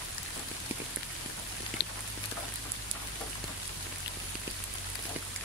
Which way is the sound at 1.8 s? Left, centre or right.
Left.